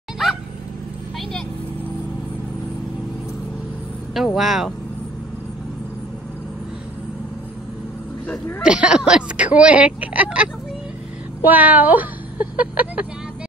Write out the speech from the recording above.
Find it. Find it. Oh, wow. That was quick. Wow. Good job.